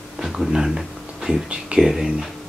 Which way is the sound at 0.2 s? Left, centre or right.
Centre.